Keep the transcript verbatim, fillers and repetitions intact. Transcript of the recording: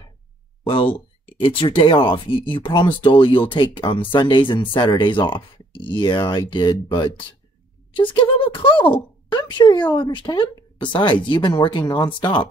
Well, it's your day off. You, you promised Dolly you'll take um Sundays and Saturdays off. Yeah, I did, but... Just give him a call. I'm sure he'll understand. Besides, you've been working nonstop.